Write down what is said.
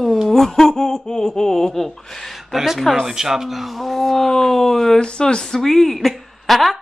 But look I got some how gnarly chops. Oh, so sweet.